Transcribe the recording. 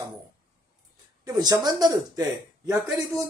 も。でも邪魔になるって役割分